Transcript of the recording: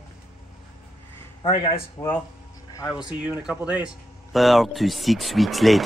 All right, guys. Well, I will see you in a couple days. 4 to 6 weeks later.